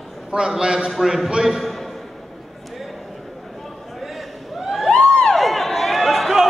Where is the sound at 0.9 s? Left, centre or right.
Centre.